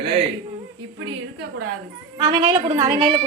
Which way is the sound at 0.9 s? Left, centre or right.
Right.